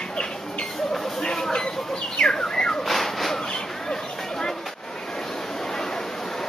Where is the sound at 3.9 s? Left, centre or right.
Centre.